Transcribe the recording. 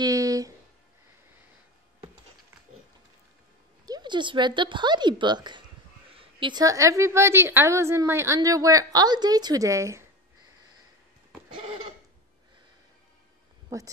You just read the potty book. You tell everybody I was in my underwear all day today. What?